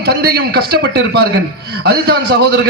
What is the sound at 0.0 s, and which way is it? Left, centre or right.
A man's voice, right.